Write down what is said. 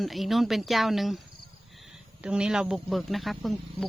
อีกนู่นเป็นเจ้าหนึ่ง ตรงนี้เราบุกเบิกนะคะเพิ่งบุก